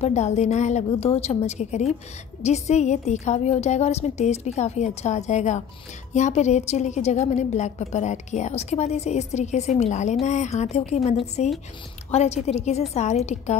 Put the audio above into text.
पर डाल देना है, लगभग 2 चम्मच के करीब, जिससे ये तीखा भी हो जाएगा और इसमें टेस्ट भी काफ़ी अच्छा आ जाएगा। यहाँ पे रेड चिली की जगह मैंने black pepper add किया है। उसके बाद इसे इस तरीके से मिला लेना है हाथों की मदद से ही और अच्छी तरीके से सारे टिक्का।